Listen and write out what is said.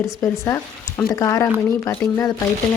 பெருசு பெருசாக அந்த காராமணி பார்த்திங்கன்னா அது பைத்தங்காய்.